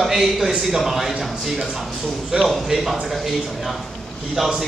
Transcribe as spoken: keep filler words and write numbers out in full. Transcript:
A 对西格玛来讲是一个常数，所以我们可以把这个 A 怎么样提到西。